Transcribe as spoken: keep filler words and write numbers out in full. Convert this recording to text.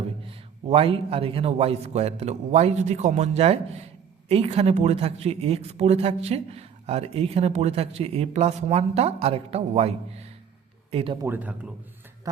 Y আর এখানে Y square. তাহলে Y যদি কমন যায়, এইখানে পড়ে থাকছে এক্স পড়ে থাকছে, আর এইখানে পড়ে থাকছে এ প্লাস ওয়ানটা আর একটা ওয়াই, এইটা পড়ে থাকলো।